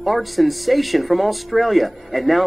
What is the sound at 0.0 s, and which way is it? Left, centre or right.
Speech, centre.